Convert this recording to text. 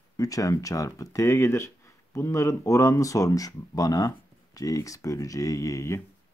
3M çarpı T gelir. Bunların oranını sormuş bana. Cx bölü Cy'yi.